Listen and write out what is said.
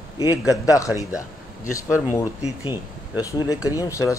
एक गद्दा ख़रीदा जिस पर मूर्ति थी। रसूल करीम।